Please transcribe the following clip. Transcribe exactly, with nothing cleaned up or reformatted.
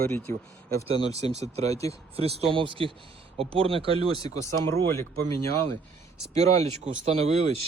Габаритів F T нуль сімдесят три фрістомовських. Опорне колесико, сам ролик поміняли, спіралечку встановили.